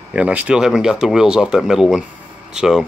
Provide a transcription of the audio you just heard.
And I still haven't got the wheels off that middle one. So.